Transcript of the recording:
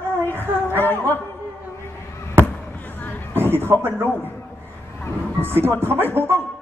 อายเขา อะไรวะ ที่ท้องเป็นลูก สิ่งที่มันทำไม่ถูกต้อง